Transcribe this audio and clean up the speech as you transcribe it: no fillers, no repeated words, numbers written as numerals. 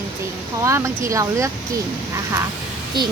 ริงๆ เพราะว่าบางทีเราเลือกกิ่งนะคะ กิ่ง